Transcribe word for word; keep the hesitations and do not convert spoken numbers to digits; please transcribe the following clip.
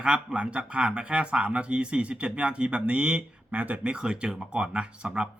ครับหลังจากผ่านไปแค่ สาม นาที สี่สิบเจ็ด วินาทีแบบนี้ แมนยูไนเต็ดไม่เคยเจอมาก่อนนะสำหรับ